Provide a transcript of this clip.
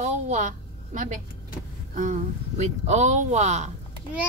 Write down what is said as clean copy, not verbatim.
Owa. Mabe. With Owa.